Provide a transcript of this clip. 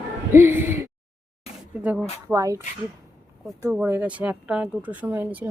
দেখো হোয়াইট ফুল কত বড় হয়ে গেছে, একটা দুটোর সময় এনেছিল।